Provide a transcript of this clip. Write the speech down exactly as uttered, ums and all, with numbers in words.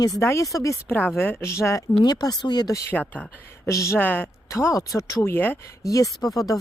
Nie zdaje sobie sprawy, że nie pasuje do świata, że to, co czuje, jest spowodowane.